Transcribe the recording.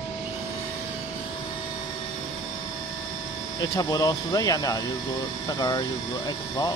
要吃不到苏州一样的，就是说这个就是说哎，个。